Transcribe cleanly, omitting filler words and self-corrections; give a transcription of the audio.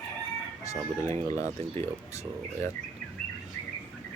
Sabado Linggo lang ating day off. So ayan.